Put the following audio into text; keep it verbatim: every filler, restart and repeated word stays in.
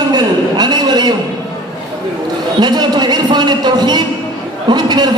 அனைவரையும் லஜ்னத்துல் இர்ஃபான் தௌஹீத் உறுப்பினர்கள்.